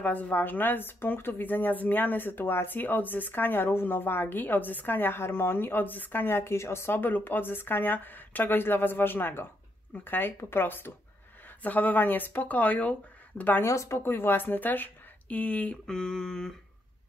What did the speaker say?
Was ważne z punktu widzenia zmiany sytuacji, odzyskania równowagi, odzyskania harmonii, odzyskania jakiejś osoby lub odzyskania czegoś dla Was ważnego. Ok? Po prostu. Zachowywanie spokoju, dbanie o spokój własny też i